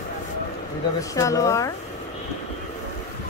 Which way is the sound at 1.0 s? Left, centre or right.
Centre.